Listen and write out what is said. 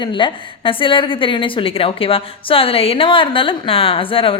இல்லை, நான் சிலருக்கு தெரியும்னே சொல்லிக்கிறேன், ஓகேவா? ஸோ அதில் என்னவா இருந்தாலும் நான் அசார் அவர்.